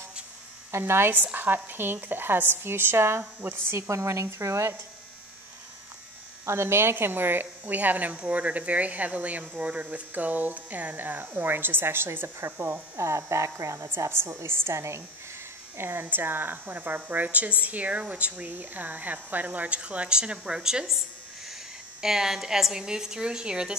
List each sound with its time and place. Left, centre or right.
0.7 s speech: right
1.1 s a woman's voice: right
3.8 s speech: right
6.4 s speech: right
12.9 s speech: right
14.0 s a woman's voice: right
15.8 s speech: right; by 20.8 s centre
22.0 s a woman's voice: centre